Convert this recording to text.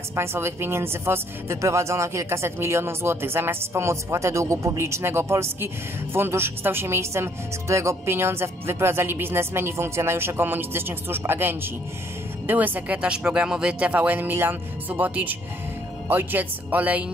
Z państwowych pieniędzy FOS wyprowadzono kilkaset milionów złotych. Zamiast wspomóc spłatę długu publicznego Polski, fundusz stał się miejscem, z którego pieniądze wyprowadzali biznesmeni, funkcjonariusze komunistycznych służb, agenci. Były sekretarz programowy TVN Milan Subotić, ojciec.